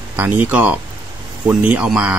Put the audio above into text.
ตอนนี้ก็ คนนี้เอามา